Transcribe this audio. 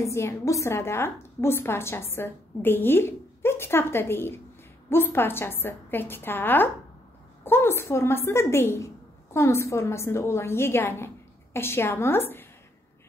Bənzəyən bu sırada buz parçası deyil və kitab da deyil. Buz parçası və kitab konus formasında deyil. Konus formasında olan yeganə əşyamız.